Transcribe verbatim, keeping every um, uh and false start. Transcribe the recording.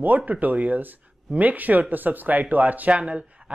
More tutorials, make sure to subscribe to our channel.